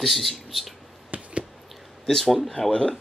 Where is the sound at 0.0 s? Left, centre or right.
Centre.